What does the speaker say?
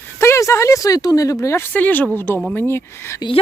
Та я й взагалі суєту не люблю. Я ж в селі живу вдома. Мені. Я